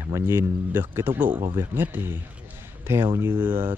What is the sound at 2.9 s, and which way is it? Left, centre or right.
Speech, right.